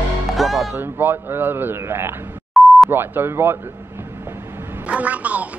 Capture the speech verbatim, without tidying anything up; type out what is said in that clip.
Right, so invite. Right, so invite. Oh my bad.